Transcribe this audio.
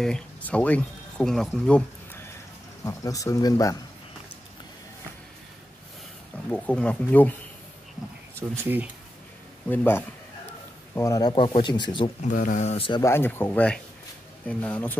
6 inch, khung là khung nhôm, nước sơn nguyên bản, toàn bộ khung là khung nhôm, sơn xi nguyên bản. Do là đã qua quá trình sử dụng và là xe bãi nhập khẩu về nên là nó xuất.